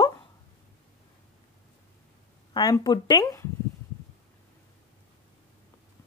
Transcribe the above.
I am putting.